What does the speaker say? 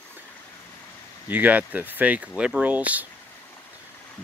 You got the fake liberals.